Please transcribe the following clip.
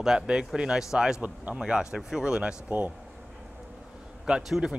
That big, pretty nice size, but oh my gosh, they feel really nice to pull. Got two different